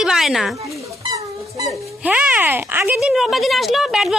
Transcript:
বায়না। হ্যাঁ, আগের দিন রোববার দিন আসলো ব্যাট বল।